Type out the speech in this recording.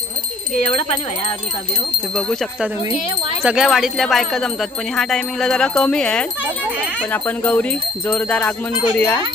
एवढा पाणी वाया. ते बघू शकता तुम्ही, सगळ्या वाडीतल्या बायका जमतात, पण ह्या टायमिंगला जरा कमी आहेत. पण आपण गौरी जोरदार आगमन करूया.